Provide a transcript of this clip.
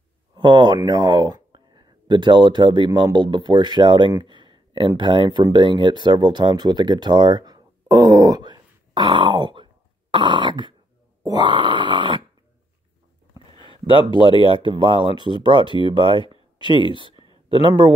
Oh no, the Teletubby mumbled before shouting in pain from being hit several times with a guitar. Oh, ow, ugh, wah. That bloody act of violence was brought to you by Cheese, the number